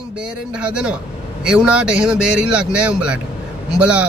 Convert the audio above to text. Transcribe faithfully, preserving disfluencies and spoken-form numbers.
බේරෙන්න හදනවා. ඒ වුණාට එහෙම බේරිල්ලක් නෑ උඹලට. උඹලා.